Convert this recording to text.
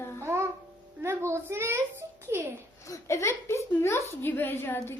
Aa, ne burası neresi ki? Evet, biz nasıl gibi geldik?